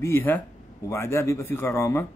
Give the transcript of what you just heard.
بيها، وبعدها بيبقى في غرامة.